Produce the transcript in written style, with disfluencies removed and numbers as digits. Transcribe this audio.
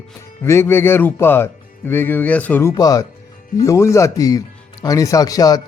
वेगवेगळ्या रूपात, वेगवेगळ्या स्वरूपात येऊन जातील आणि साक्षात.